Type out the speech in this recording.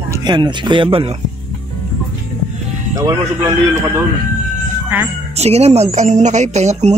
Ayan, si Kuya Bal, oh. Tawal mo sobrang liyo ka doon. Ha? Sige na, mag ano muna kayo, pahinga ka muna.